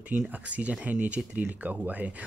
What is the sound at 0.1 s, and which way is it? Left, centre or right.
Speech, right.